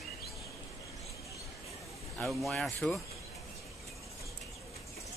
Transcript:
আৰু মই আছোঁ।